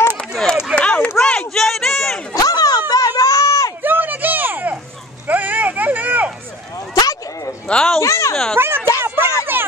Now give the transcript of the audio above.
All right, JD. Come on, baby. Do it again. They here, they here. Take it. Oh, Get him. Bring him down, bring him down.